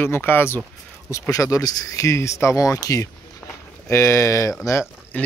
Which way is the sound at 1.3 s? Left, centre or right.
Left.